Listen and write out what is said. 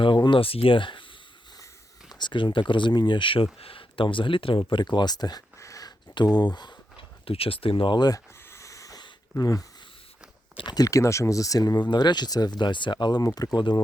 У нас є, скажімо так, розуміння, що там взагалі треба перекласти ту частину, але, ну, тільки нашими зусиллями навряд чи це вдасться, але ми прикладемо.